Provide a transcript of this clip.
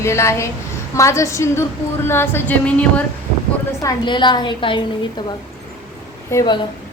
आहे. माझं सिंदूर पूर्ण असं जमिनीवर पूर्ण सांडलेलं आहे. काही नाही, इथं बघ, हे बघा.